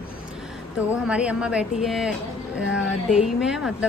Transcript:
तो हमारी अम्मा बैठी है देई में, मतलब।